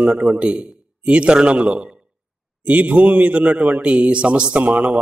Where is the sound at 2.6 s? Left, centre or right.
Right.